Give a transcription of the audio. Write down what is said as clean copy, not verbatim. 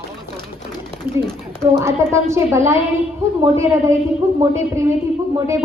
જી, તો आता तमशे बलायणी खूब मोठे हृदयથી, खूब मोठे प्रेमेથી, खूब मोठे.